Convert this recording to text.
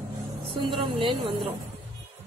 Sundaram lane வந்துடும்.